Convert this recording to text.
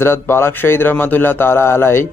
হযরত বালাক শহীদ রহমাতুল্লাহ তাআলা আলাই।